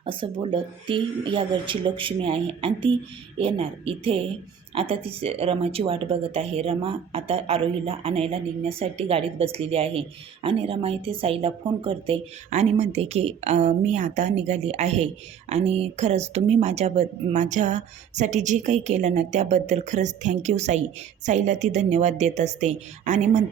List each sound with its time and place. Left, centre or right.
0.0 s speech: right